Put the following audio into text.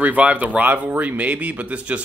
Revive the rivalry, maybe, but this just